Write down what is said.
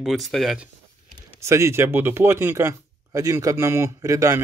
Будет стоять. Садить я буду плотненько, один к одному рядами.